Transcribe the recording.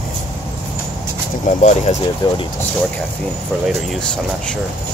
I think my body has the ability to store caffeine for later use. I'm not sure.